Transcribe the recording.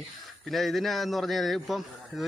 പിന്നെ ഇതിന് എന്ന് പറഞ്ഞു കഴിഞ്ഞാൽ ഇപ്പം.